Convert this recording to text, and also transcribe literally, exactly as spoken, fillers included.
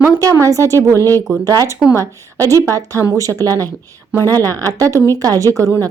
मग त्या माणसाचे बोलणे ऐकून राजकुमार अजिबात थांबू शकला नाही. म्हणाला, आता तुम्ही काळजी करू नका.